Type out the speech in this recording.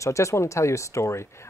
So I just want to tell you a story.